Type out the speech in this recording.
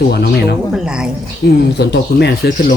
ตัวเนาะแม่เนาะ โอ้มันหลาย ส่วนตัวคุณแม่ซื้อขึ้นลง